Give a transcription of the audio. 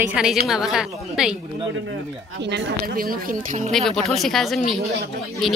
सानैजों माबाखा नै। फेनानै थागोन बेयावनो फेनो थांनो। नैबे बथल सेखा जोंनि। बेनि।